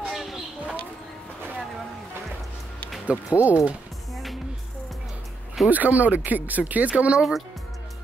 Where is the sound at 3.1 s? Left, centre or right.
Right.